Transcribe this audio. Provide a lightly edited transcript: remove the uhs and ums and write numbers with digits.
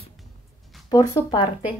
Por su parte,